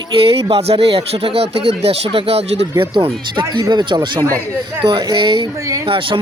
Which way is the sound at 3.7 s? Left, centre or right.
Right.